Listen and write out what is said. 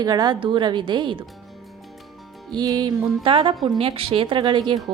ದೂರವಿದೆ ಇದು. ಈ ಮುಂತಾದ ಪುಣ್ಯಕ್ಷೇತ್ರಗಳಿಗೆ.